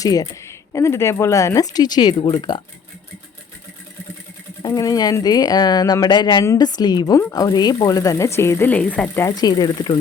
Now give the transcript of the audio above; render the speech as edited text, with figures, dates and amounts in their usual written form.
ചെയ്യാൻ. എന്നിട്ട് ഇതേപോലെ തന്നെ സ്റ്റിച്ച് ചെയ്ത് കൊടുക്കുക. അങ്ങനെ ഞാനിത് നമ്മുടെ രണ്ട് സ്ലീവും ഒരേപോലെ തന്നെ ചെയ്ത് ലേസ് അറ്റാച്ച് ചെയ്തെടുത്തിട്ടുണ്ട്.